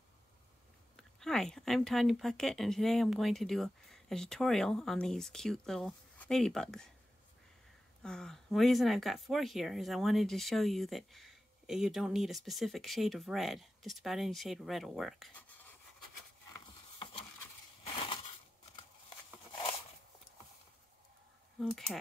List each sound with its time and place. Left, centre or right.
0.9 s speech: centre
8.0 s speech: centre
16.5 s a sound: left
17.8 s crushing: left
21.5 s speech: centre